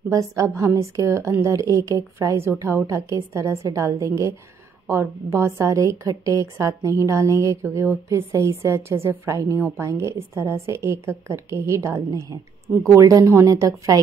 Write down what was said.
बस अब हम इसके अंदर एक एक फ्राइज़ उठा उठा के इस तरह से डाल देंगे और बहुत सारे इकट्ठे एक साथ नहीं डालेंगे क्योंकि वो फिर सही से अच्छे से फ्राई नहीं हो पाएंगे। इस तरह से एक एक करके ही डालने हैं। गोल्डन होने तक फ्राई।